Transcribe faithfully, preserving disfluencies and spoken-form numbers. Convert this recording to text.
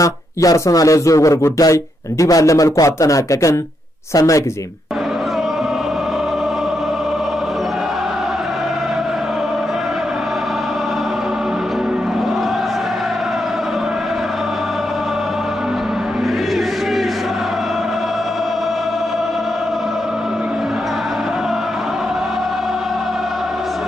የአርሰናል የዝውውር ጉዳይ እንዲህ ባለ መልኩ አጠናቀቅን። ሰናይ ጊዜም።